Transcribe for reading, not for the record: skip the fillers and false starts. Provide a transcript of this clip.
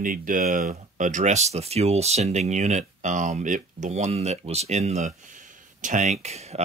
Need to address the fuel sending unit. The one that was in the tank.